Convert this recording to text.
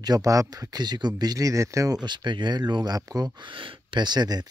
जब आप किसी को बिजली देते हो, उस पर जो है लोग आपको पैसे देते।